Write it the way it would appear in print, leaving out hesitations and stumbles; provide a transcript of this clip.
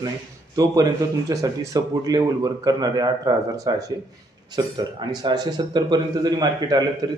नाही तोपर्यंत तुमच्यासाठी support level work करणारे 18,670 आणि 670पर्यंत जरी मार्केट आलं तरी.